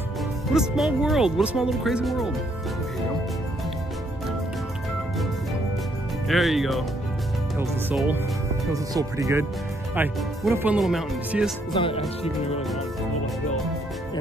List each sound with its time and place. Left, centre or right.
0.5 s speech: centre
6.2 s speech: centre
11.7 s speech: centre